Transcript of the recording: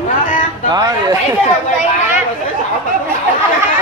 Đó.